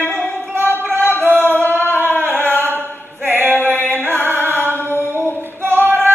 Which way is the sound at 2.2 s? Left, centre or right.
Right.